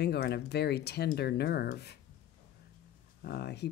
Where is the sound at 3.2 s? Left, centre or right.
Left.